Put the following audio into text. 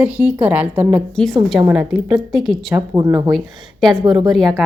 ही कराल तर नक्कीच तुमच्या मनातील प्रत्येक इच्छा पूर्ण होईल. त्याचबरोबर या